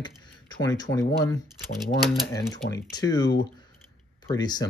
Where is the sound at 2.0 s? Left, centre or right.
Centre.